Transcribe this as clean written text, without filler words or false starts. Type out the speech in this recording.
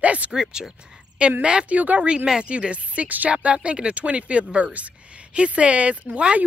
That's scripture. In Matthew, go read Matthew, the 6th chapter, I think in the 25th verse. He says, why you